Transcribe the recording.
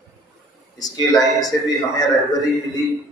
इसकी लाइन से भी हमें रहबरी मिली।